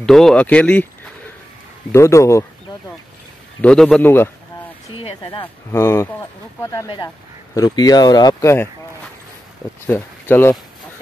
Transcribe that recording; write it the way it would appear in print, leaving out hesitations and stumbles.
दो अकेली, दो दो हो, दो दो बंदूंगा। हाँ, है ना। हाँ, रुकिया और आपका है। अच्छा चलो।